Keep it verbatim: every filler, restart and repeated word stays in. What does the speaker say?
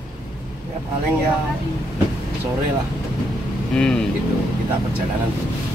Ya paling ya sore lah. Hmm. Gitu, kita perjalanan.